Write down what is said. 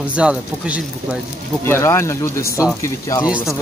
Взяли, покажіть буклет. І реально люди з сумки відтягували. Дійсно.